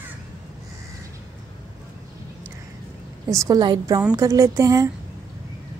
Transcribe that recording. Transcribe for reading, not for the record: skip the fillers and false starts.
इसको light brown कर लेते हैं।